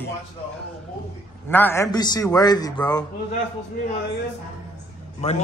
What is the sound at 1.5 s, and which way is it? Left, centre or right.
A man's voice, centre.